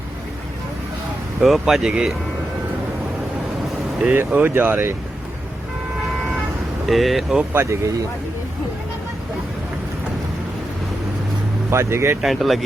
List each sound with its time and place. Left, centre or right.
1.4 s speech: centre
4.1 s speech: right
6.8 s speech: centre
7.5 s speech: right
11.7 s speech: right
12.2 s speech: centre